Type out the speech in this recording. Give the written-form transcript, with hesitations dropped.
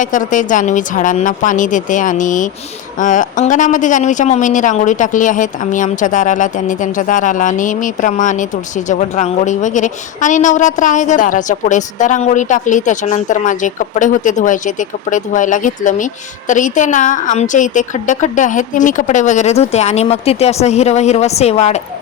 काय करते, जान्हवी झाडांना पाणी देते आणि अंगणामध्ये जान्हवीच्या मम्मीने रांगोळी टाकली आहेत. आम्ही आमच्या दाराला, त्यांनी त्यांच्या दाराला नेहमीप्रमाणे तुळशीजवळ रांगोळी वगैरे. आणि नवरात्र आहे तर दाराच्या पुढे सुद्धा रांगोळी टाकली. त्याच्यानंतर माझे कपडे होते धुवायचे, ते कपडे धुवायला घेतलं मी. तर इथे ना आमच्या इथे खड्डे खड्डे आहेत, ते मी कपडे वगैरे धुते आणि मग तिथे असं हिरवं हिरवं सेवाड.